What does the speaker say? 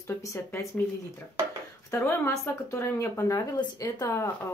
155 мл. Второе масло, которое мне понравилось, это